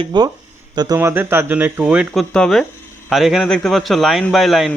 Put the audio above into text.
দেখবো, তো তোমাদের তার জন্য একটু ওয়েট করতে হবে। আর এখানে দেখতে পাচ্ছ line by line.